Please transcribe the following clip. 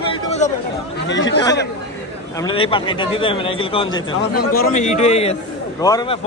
আমরা এই পাটকাইটা দিতে হবে না, এগুলো কোন যেতে? আমার ফোন গরমে হিট হয়ে গেছে। গরমে।